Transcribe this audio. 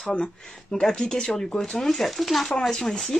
Donc appliqué sur du coton, tu as toute l'information ici.